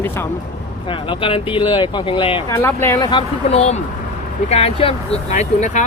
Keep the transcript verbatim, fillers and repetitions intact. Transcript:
ด้วยซ้ำอ่าเราการันตีเลยความแข็งแรง การรับแรงนะครับที่พนม มีการเชื่อมหลายจุดนะครับ